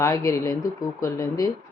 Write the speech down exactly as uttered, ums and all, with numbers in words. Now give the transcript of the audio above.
காய்கறிலேருந்து பூக்கள்லேருந்து.